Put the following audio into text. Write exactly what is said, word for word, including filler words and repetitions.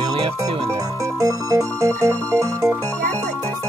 We only have two in there. Oh. Yeah, but there's